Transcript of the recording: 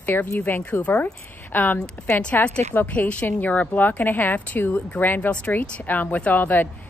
Fairview, Vancouver. Fantastic location. You're a block and a half to Granville Street with all the